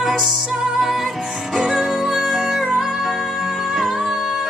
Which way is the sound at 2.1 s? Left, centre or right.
Centre.